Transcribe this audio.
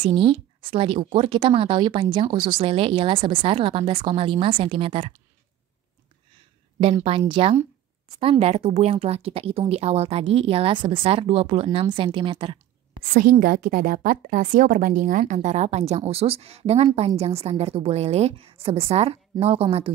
Sini, setelah diukur, kita mengetahui panjang usus lele ialah sebesar 18,5 cm. Dan panjang standar tubuh yang telah kita hitung di awal tadi ialah sebesar 26 cm. Sehingga kita dapat rasio perbandingan antara panjang usus dengan panjang standar tubuh lele sebesar 0,7.